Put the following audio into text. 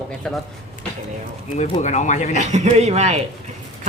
ไงสล็อต ใช่แล้วมึงไปพูดกับน้องมาใช่ไหมเนี่ย เฮ้ยไม่